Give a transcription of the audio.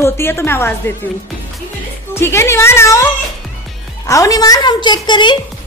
होती है तो मैं आवाज देती हूँ। ठीक है निवान, आओ आओ निवान, हम चेक करें।